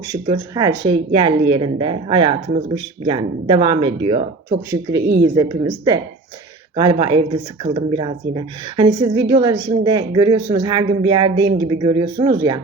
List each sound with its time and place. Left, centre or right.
0.1 s speech: centre